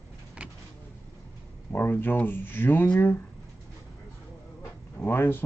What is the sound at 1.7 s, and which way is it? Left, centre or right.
Speech, left.